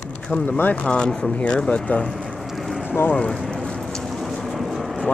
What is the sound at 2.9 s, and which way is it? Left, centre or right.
Speech, left.